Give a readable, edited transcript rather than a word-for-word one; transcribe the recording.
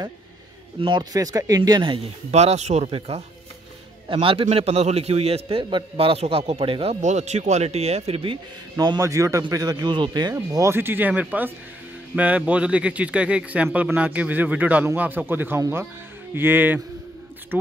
North face का Indian है ये, 1200 रुपये का। MRP मैंने 1500 लिखी हुई है इस पर, बट 1200 का आपको पड़ेगा। बहुत अच्छी क्वालिटी है, फिर भी normal zero temperature तक यूज़ होते हैं। बहुत सी चीज़ें हैं मेरे पास, मैं बहुत जल्दी एक एक चीज़ का एक एक सैंपल बना के वीडियो डालूंगा, आप सबको दिखाऊंगा। ये।